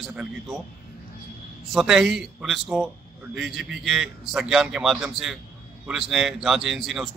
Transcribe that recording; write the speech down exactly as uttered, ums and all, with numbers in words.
से फैल गई। तो स्वतः ही पुलिस को D G P के संज्ञान के माध्यम से पुलिस ने, जांच एजेंसी ने उसको।